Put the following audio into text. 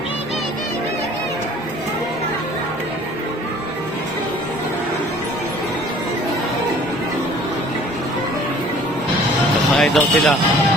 Sasakay daw sila.